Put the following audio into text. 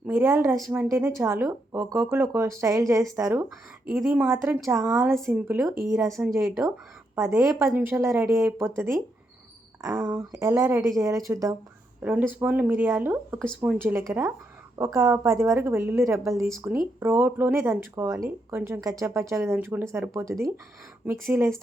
మిరియాల రసం అంటేనే చాలు ఒక్కొక్కరు ఒక్కొక్క స్టైల్ చేస్తారు. ఇది మాత్రం చాలా సింపుల్. ఈ రసం చేయటం 10 నిమిషాల్లో రెడీ అయిపోతుంది. ఎలా రెడీ చేయాలో చూద్దాం. 2 స్పూన్లు మిరియాలు, 1 స్పూన్ జీలకర్ర, ఒక 10 వరకు వెల్లుల్లి రెబ్బలు తీసుకుని రోట్లోనే దంచుకోవాలి. కొంచెం కచ్చాపచ్చాగా దంచుకుంటే సరిపోతుంది. మిక్సీలో వేస్తే.